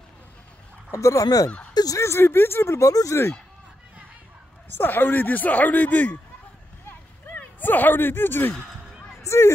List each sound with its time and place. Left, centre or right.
0.9 s speech: left
2.0 s speech: left
2.8 s speech: left
4.7 s speech: left
6.9 s a sound: left
9.2 s speech: left